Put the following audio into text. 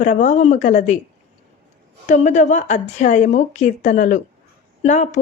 ప్రభావము కలది. 9వ అధ్యాయము. కీర్తనలు. నా.